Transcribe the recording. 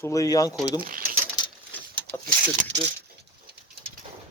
Tuğlayı yan koydum. 63'e düştü.